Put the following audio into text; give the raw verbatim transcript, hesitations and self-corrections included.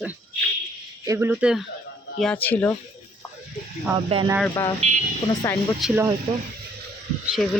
এগুলোতে ইয়া ছিল, ব্যানার বা কোনো সাইনবোর্ড ছিল হয়তো, সেগুলো।